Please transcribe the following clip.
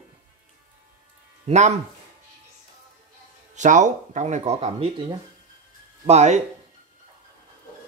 5, 6, trong này có cả mít đấy nhá. 7.